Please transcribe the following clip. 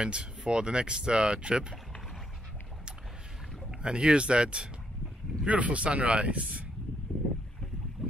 For the next trip. And here's that beautiful sunrise.